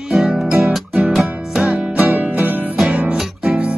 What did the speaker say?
Задуешь свечи, ты.